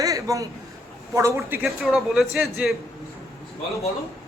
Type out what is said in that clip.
এবং পরবর্তী ক্ষেত্রে ওরা বলেছে যে বলো বলো।